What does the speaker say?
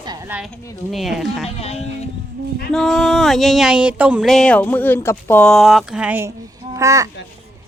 เนี่ยค่ะ หน่อใหญ่ๆ ต้มแล้ว มื้ออื่นก็ปอกให้พระ